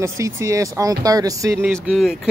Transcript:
The CTS on 30 sitting is good.